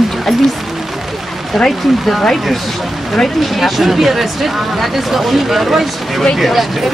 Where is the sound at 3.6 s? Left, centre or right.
Centre.